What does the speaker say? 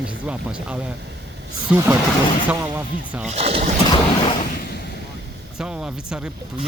Mi się złapać, ale super, po prostu cała ławica. Cała ławica ryb.